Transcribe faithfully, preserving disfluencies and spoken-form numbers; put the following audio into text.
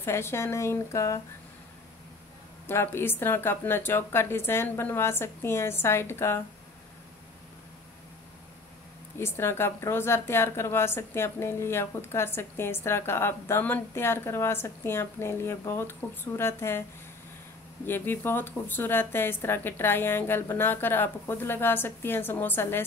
Fashion है इनका। आप इस तरह का अपना चौक का डिज़ाइन बनवा सकती हैं साइड का। इस तरह का आप ट्राउज़र तैयार करवा सकते हैं अपने लिए या ख़ुद कर सकते हैं। इस तरह का आप दामन तैयार करवा सकती हैं अपने लिए, बहुत खूबसूरत है। ये भी बहुत खूबसूरत है। इस तरह के ट्राई एंगल बनाकर आप खुद लगा सकती हैं। समोसा लेस।